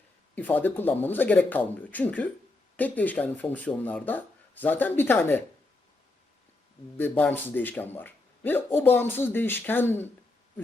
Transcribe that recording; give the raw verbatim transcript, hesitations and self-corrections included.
ifade kullanmamıza gerek kalmıyor. Çünkü tek değişkenli fonksiyonlarda zaten bir tane bağımsız değişken var. Ve o bağımsız değişken.